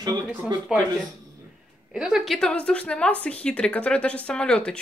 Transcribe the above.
Что тут какой-то И тут какие-то воздушные массы хитрые, которые даже самолеты.